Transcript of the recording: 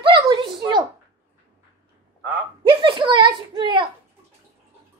Mpona bolisi yo. Yifisiko ya sikluya.